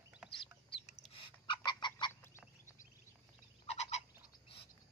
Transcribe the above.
(no speech)